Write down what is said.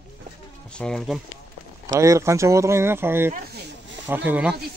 Assalawma áleykum. Qaq erik qansha bolıp atır eken, qaq erik? Hár qıylı ma?